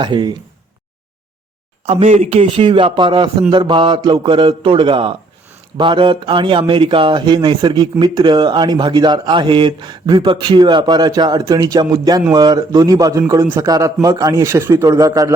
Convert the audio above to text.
आहे. अमेरिकेशी व्यापारासंदर्भात लवकरच तोडगा. भारत आणि अमेरिका हे नैसर्गिक मित्र आणि भागीदार आहेत. द्विपक्षीय व्यापाराच्या अडचणीच्या मुद्द्यांवर दोन्ही बाजूंकडून सकारात्मक आणि यशस्वी तोडगा काढला.